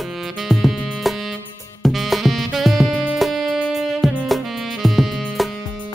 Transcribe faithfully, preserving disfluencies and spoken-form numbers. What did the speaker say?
(no speech)